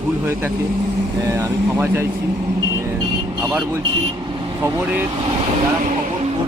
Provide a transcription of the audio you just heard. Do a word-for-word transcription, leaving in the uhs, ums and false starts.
ভুল হয়ে থাকে আমি ক্ষমা চাইছি। আবার বলছি, খবরের যারা খবর।